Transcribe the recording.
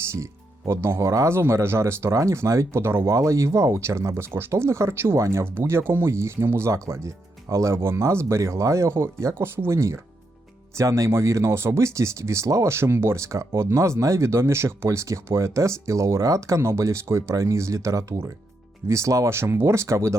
Одного разу мережа ресторанів навіть подарувала їй ваучер на безкоштовне харчування в будь-якому їхньому закладі, але вона зберігла його як сувенір. Ця неймовірна особистість Віслава Шимборська, одна з найвідоміших польських поетес і лауреатка Нобелівської премії з літератури. Віслава Шимборська.